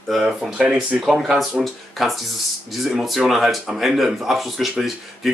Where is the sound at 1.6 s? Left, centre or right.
Centre.